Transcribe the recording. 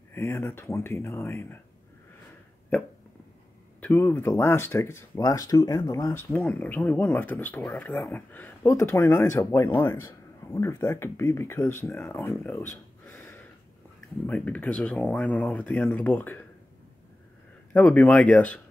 And a 29. Yep. Two of the last tickets, last two and the last one. There's only one left in the store after that one. Both the 29s have white lines. I wonder if that could be because now, who knows? It might be because there's an alignment off at the end of the book. That would be my guess.